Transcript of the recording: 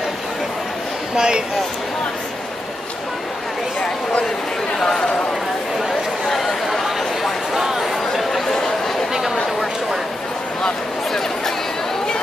My I think I'm a door short. Love it. So.